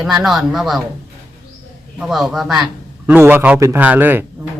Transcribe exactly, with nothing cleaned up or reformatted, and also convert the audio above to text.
มานอนมาเว้า มาเว้าว่าบ้าน รู้ว่าเขาเป็นพระเลย รู้